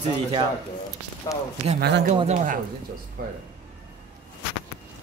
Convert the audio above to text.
自己挑。你看，马上跟我这么好。已经90块了。